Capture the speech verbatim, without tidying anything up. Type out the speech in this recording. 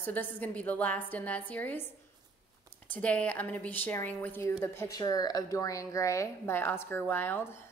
So this is gonna be the last in that series. Today I'm gonna be sharing with you The Picture of Dorian Gray by Oscar Wilde.